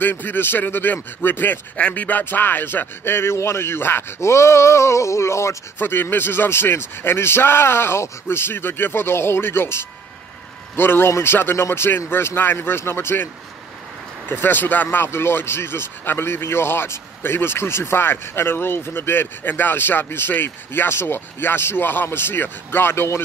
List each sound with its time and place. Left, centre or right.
0.0 s speech: left
1.2 s a sound: left
1.8 s a sound: left
2.2 s a man's voice: left
4.2 s speech: left
5.8 s speech: left
11.5 s speech: left
14.3 s speech: left